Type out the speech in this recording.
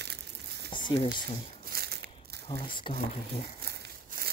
Seriously. Oh, let's go over here.